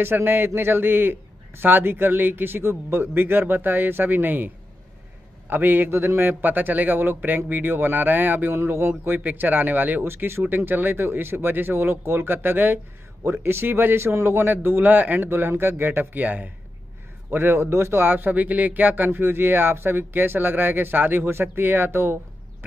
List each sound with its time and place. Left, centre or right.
0.0 s speech: right
5.5 s speech: right
9.2 s speech: right
17.6 s speech: right